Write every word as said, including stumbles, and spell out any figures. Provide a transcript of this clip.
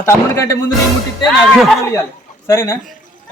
తమ్ముని కంటే ముందు నేను ముట్టిస్తే నాకు రెండు వందలు ఇవ్వాలి, సరేనా?